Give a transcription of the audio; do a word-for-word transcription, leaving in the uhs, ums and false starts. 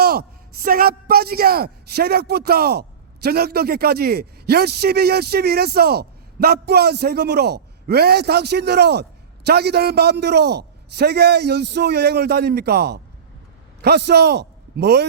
쇠가 빠지게 새벽부터 저녁 늦게까지 열심히 열심히 일해서 납부한 세금으로 왜 당신들은 자기들 마음대로 세계 연수 여행을 다닙니까? 가서 뭘